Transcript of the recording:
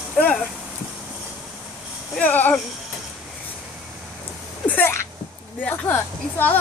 Yeah. You swallow.